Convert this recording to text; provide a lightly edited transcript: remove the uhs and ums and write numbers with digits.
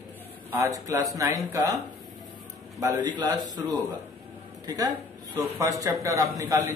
आज क्लास 9 का biology class शुरू होगा, ठीक है। So first chapter आप निकाल लीजिए।